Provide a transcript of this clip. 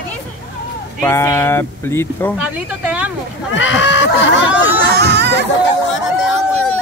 Pablito. Pablito, te amo.